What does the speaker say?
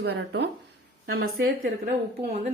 வரட்டும். நம்ம சேர்த்து இருக்கிற உப்பும் வந்து